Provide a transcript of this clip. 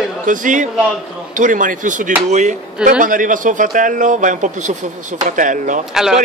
Così tu rimani più su di lui, poi quando arriva suo fratello vai un po' più su suo fratello. Allora, poi